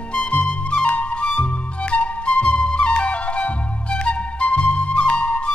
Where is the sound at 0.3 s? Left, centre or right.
Left.